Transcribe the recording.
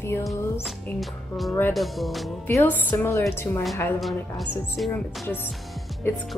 Feels incredible. Feels similar to my hyaluronic acid serum. It's